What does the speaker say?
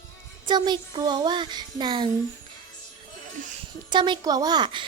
เจ้าไม่กลัวว่า